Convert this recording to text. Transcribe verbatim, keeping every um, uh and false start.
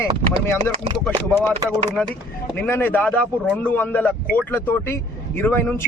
మరి మీ అందరికి ఇంకొక శుభవార్త కూడా ఉన్నది. నిన్ననే దాదాపు రెండు వందల కోట్లతోటి ఇరవై నుంచి.